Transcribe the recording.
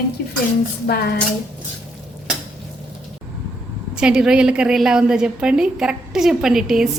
Thank you friends, bye. చంటి రొయ్యల curry ఎలా ఉందో చెప్పండి, కరెక్ట్ చెప్పండి టేస్ట్.